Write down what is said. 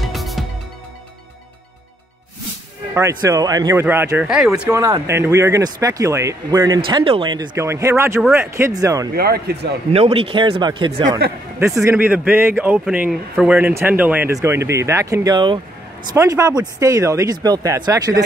All right, so I'm here with Roger. Hey, what's going on? And we are going to speculate where Nintendo Land is going. Hey, Roger, we're at KidZone. We are at KidZone. Nobody cares about KidZone. This is going to be the big opening for where Nintendo Land is going to be. That can go. SpongeBob would stay, though. They just built that. So actually, this